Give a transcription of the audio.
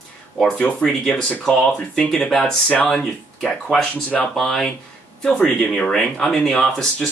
Or feel free to give us a call if you're thinking about selling, you've got questions about buying. Feel free to give me a ring. I'm in the office just